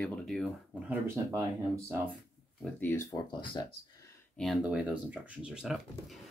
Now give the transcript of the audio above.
Able to do 100% by himself with these 4+ sets and the way those instructions are set up.